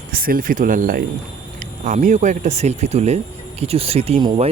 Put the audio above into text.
Selfie তোলার line. আমিও কয়েকটা সেলফি তুলে কিছু স্মৃতি মোবাইল।